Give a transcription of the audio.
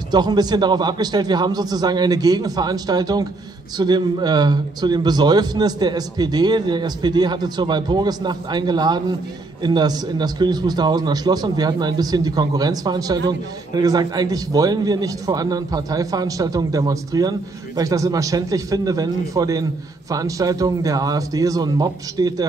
Doch ein bisschen darauf abgestellt, wir haben sozusagen eine Gegenveranstaltung zu dem Besäufnis der SPD. Die SPD hatte zur Walpurgisnacht eingeladen in das Königs Wusterhausener Schloss und wir hatten ein bisschen die Konkurrenzveranstaltung. Ich habe gesagt, eigentlich wollen wir nicht vor anderen Parteiveranstaltungen demonstrieren, weil ich das immer schändlich finde, wenn vor den Veranstaltungen der AfD so ein Mob steht, der